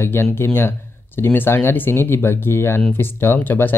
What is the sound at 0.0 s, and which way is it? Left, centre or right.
Speech, left.